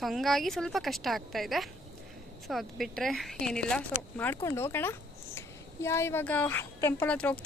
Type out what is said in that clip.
ಹಂಗಾಗಿ ಸ್ವಲ್ಪ ಕಷ್ಟ ಆಗ್ತಾಯಿದೆ. ಸೊ ಅದು ಬಿಟ್ಟರೆ ಏನಿಲ್ಲ. ಸೊ ಮಾಡ್ಕೊಂಡು ಹೋಗೋಣ. ಇವಾಗ ಟೆಂಪಲ್ ಹತ್ರ ಹೋಗ್ತೀನಿ.